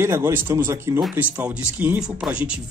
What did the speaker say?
Agora estamos aqui no CrystalDiskInfo para a gente